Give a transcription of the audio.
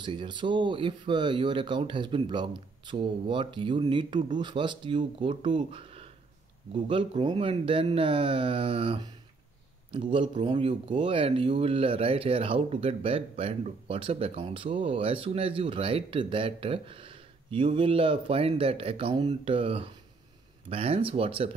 Procedure. So if your account has been blocked, so what you need to do, first you go to Google Chrome, and then Google Chrome you go and you will write here how to get back banned WhatsApp account. So as soon as you write that, you will find that account bans WhatsApp.